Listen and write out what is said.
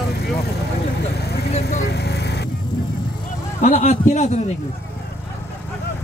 Ана ат келе жатыр екен.